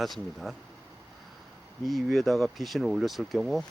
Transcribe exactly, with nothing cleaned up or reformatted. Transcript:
않았습니다. 이 위에다가 비신을 올렸을 경우.